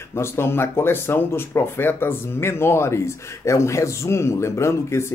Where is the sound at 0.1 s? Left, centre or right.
Left.